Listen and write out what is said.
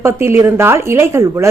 வெப்பத்தில் இருந்தால் இலைகள் உலரும்.